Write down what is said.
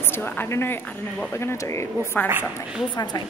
To it. I don't know what we're gonna do. We'll find something. We'll find something.